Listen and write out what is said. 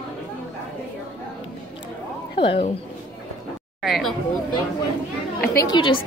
Hello. All right. The whole thing? I think you just